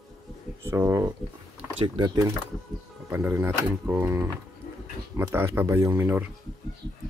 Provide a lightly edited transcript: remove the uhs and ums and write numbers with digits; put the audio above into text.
So check natin, papandarin natin kung mataas pa ba yung minor.